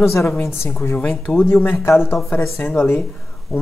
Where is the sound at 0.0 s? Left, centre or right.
Left.